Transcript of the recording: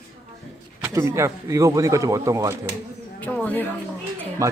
좀 이거 보니까 좀 어떤 것 같아요? 좀 어색한 것 같아요.